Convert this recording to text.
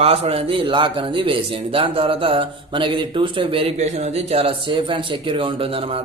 Password అనేది lock అనేది వేసేయండి. దాని తర్వాత మనకి ఇది 2 స్టెప్ వెరిఫికేషన్ అనేది చాలా safe and secure గా ఉంటుంది అనమాట.